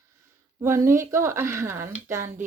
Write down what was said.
วันนี้ก็อาหารจานเดียว